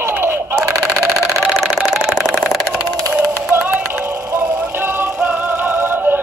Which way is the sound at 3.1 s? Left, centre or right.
Right.